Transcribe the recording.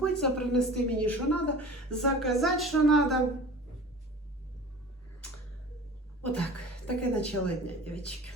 Принести мені, що треба, заказати, що треба. Отак, таке начало дня, дівчатки.